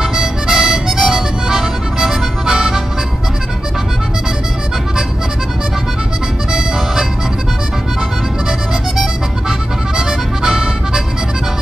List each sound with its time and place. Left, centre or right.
0.0 s music: centre
9.9 s music: right